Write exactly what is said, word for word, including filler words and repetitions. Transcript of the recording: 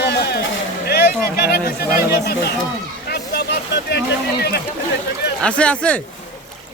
ভালো মাছ করছে। আছে আছে।